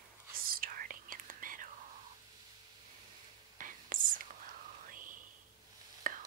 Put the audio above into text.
Starting in the middle and slowly going.